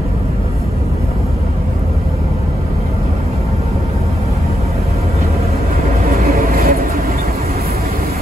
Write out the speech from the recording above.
(no speech)